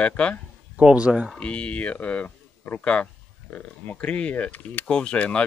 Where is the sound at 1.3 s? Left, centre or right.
Left.